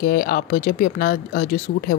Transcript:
कि आप जब भी अपना जो सूट है।